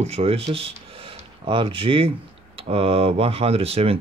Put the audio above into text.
Choices, RG 170.